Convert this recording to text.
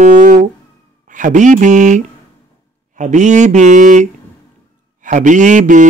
حبيبي حبيبي حبيبي.